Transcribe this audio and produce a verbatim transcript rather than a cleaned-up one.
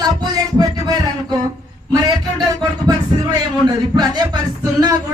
అప్పులు చేసి పెట్టిపోయారు అనుకో, మరి ఎట్లుంటది కొడుకు పరిస్థితి కూడా ఏముండదు. ఇప్పుడు అదే పరిస్థితి ఉన్నా కూడా.